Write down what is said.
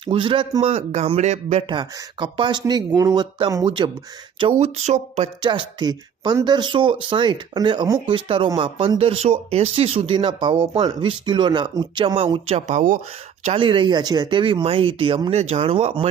ગુજરાતમાં ગામડે બેઠા કપાસની ગુણવત્તા મુજબ 1450થી 1560 અને અમુક વિસ્તારોમાં 1580 સુધીના ભાવો પણ 20 કિલોના ઊંચામાં ઊંચા ભાવો ચાલી રહ્યા છે તેવી માહિતી અમને જાણવા મળી.